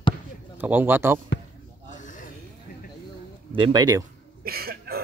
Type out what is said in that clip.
Phát bóng quá tốt. Điểm 7 đều.